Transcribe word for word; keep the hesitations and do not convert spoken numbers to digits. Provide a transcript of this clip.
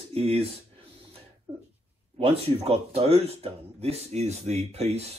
Is once you've got those done, this is the piece.